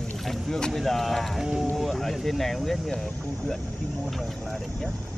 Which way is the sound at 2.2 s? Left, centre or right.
Centre.